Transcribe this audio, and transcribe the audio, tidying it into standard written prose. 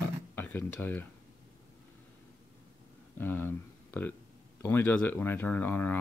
I couldn't tell you. But it only does it when I turn it on or